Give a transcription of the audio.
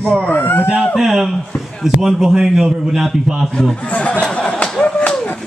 Bar. Without them, this wonderful hangover would not be possible.